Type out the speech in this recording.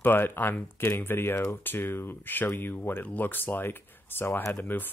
But I'm getting video to show you what it looks like, so I had to move